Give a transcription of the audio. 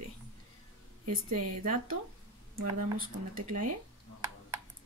Este dato. Guardamos con la tecla E.